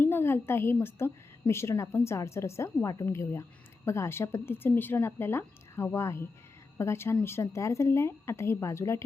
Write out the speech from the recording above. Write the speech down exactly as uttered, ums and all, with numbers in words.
न घालता हे मस्त मिश्रण आपण जाडसर असं वाटून घेऊया. बघा, अशा पद्धतीचं मिश्रण आपल्याला हवं आहे. बघा, छान मिश्रण तयार झालेलं आहे. आता हे बाजूला ठेवूया.